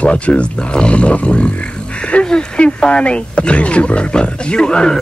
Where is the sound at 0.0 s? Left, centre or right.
Left.